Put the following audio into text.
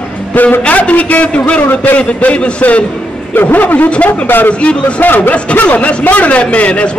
But after he gave the riddle to David, David said, yo, whoever you talking about is evil as hell. Let's kill him. Let's murder that man. That's